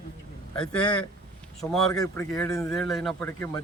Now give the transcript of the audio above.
అయితే సుమారుగా ఇప్పటికి 7-8 ఏళ్ళు అయినప్పటికీ.